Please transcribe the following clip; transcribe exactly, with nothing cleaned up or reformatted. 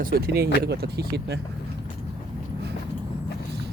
สุดที่นี่เยอะกว่าที่คิดนะ